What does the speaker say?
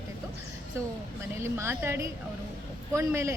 ಇತ್ತು. ಸೊ ಮನೆಯಲ್ಲಿ ಮಾತಾಡಿ ಅವರು ಒಪ್ಕೊಂಡ್ಮೇಲೆ.